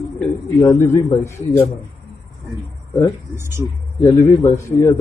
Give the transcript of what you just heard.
You are living by fear now. Eh? It's true. You are living by fear.